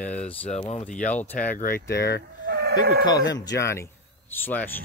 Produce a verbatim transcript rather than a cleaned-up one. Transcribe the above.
Is uh, one with the yellow tag right there. I think we call him Johnny slash.